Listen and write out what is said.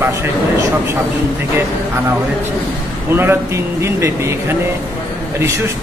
বাছাই করে সব সাবজোন থেকে আনা হয়েছে। ওনারা 3 দিন ব্যাপী এখানে রিসোর্স।